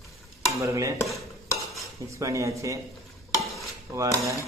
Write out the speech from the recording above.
நண்பர்களே, மிக்ஸ் பண்ணியாச்சு. இப்போ பாருங்க.